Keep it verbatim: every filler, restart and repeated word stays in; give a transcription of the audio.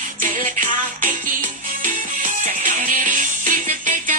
เจอทางไอจี จะทำไงดีที่จะได้เจอ